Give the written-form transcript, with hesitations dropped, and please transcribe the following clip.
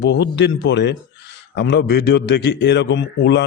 বহুত দিন পরে আমরা ভিডিও দেখি এরকম উলান।